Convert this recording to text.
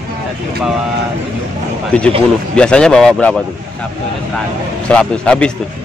Tadi bawa 70. 70. Biasanya bawa berapa tuh? Sabtu itu 100. 100 habis tuh.